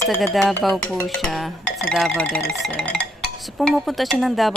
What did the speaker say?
Taga Davao po siya, sa Davao del Sur. So pumupunta siya ng Davao.